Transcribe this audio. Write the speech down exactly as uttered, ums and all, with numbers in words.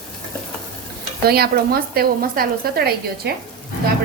તો અહીંયા આપણો મસ્ત એવો મસાલો સતળાઈ ગયો છે. તો આપણે